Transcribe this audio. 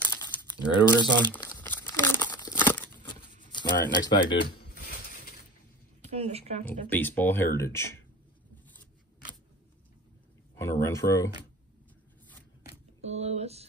You right over there, son? Yeah. All right, next pack, dude. I'm distracted. Baseball Heritage. Hunter Renfroe. Lewis.